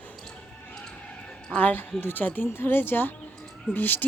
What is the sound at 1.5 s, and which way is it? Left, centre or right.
Speech, left.